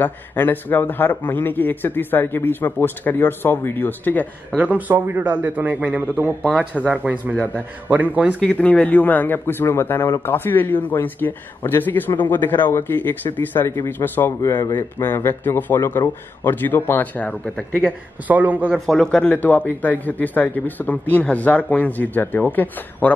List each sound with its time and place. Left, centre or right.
0.0 s a man's voice: left
4.6 s a man's voice: centre
6.8 s speech: centre
7.9 s a man's voice: right
8.4 s a man's voice: centre
14.4 s a man's voice: left; by 17.9 s centre
18.2 s a man's voice: right
18.9 s a man's voice: centre